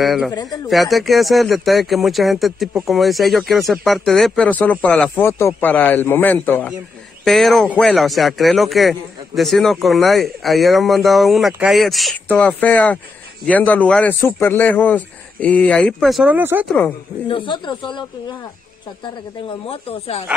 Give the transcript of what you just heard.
Diferentes lugares. Fíjate que ese es el detalle que mucha gente, tipo como dice, yo quiero ser parte de, pero solo para la foto, para el momento, ¿va? Pero, juela, o sea, créelo que decirnos con nadie, ayer han mandado en una calle toda fea, yendo a lugares súper lejos, y ahí pues solo nosotros. Nosotros solo que esa chatarra que tengo en moto, o sea.